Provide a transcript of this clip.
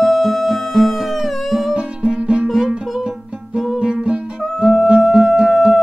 (no speech)